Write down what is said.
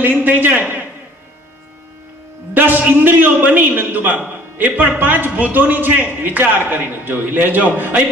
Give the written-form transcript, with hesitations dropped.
લીન થઈ જાય. 10 ઇન્દ્રિયો બની નંદુબા, એ પણ 5 ભૂતોની છે. વિચાર કરીને જોઈ લેજો. અહીં.